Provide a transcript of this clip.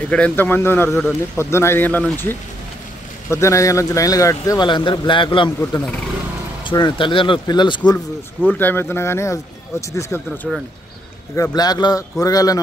ఇక్కడ ఎంతమంది ఉన్నారు చూడండి. పొద్దున్న 5 గంటల నుంచి లైన్లు కడితే వాళ్ళందరూ బ్లాక్లో అమ్ముకుంటున్నారు చూడండి. తల్లిదండ్రులు పిల్లలు స్కూల్ టైం అవుతున్నా కానీ వచ్చి తీసుకెళ్తున్నారు చూడండి. ఇక్కడ బ్లాక్లో కూరగాయలను.